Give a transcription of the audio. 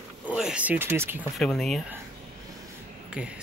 Seat भी इसकी comfortable नहीं है। ओके।